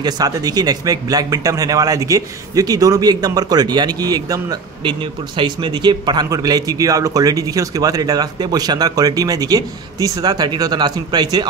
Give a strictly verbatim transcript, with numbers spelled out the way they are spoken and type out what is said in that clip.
के साथ है। देखिए नेक्स्ट में एक ब्लैक बेंटम रहने वाला है। देखिए जो कि दोनों भी एक नंबर क्वालिटी यानी कि एकदम रीजनेबल साइज में। देखिए पठानकोट विलायती की आप लोग क्वालिटी देखिए, उसके बाद रेट लगा सकते हैं। बहुत शानदार क्वालिटी में देखिए तीस हज़ार thirty thousand asking price है।